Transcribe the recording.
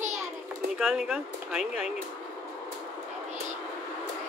निकाल निकाल, आएंगे आएंगे।